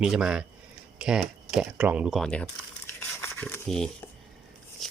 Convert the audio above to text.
นี้จะมาแค่แกะกล่องดูก่อนนะครับ มี